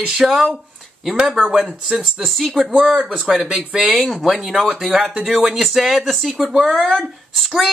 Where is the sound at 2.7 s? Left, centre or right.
Right.